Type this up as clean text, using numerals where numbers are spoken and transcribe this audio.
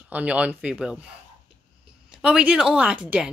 On your own free will. But we didn't all have to dance.